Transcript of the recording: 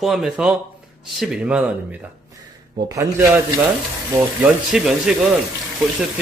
포함해서 11만원입니다. 뭐 반지하지만 뭐 연식 연식은 보시다시피.